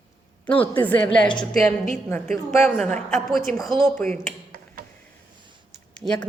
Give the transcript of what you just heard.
Ну, ти заявляєш, що ти амбітна, ти впевнена, а потім хлопи. Як